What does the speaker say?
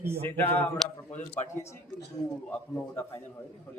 সেটা আমরা প্রপোজাল পাঠিয়েছি, কিন্তু এখনো ওটা ফাইনাল হয়নি। হলে।